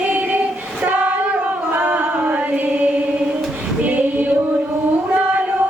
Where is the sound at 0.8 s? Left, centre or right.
Right.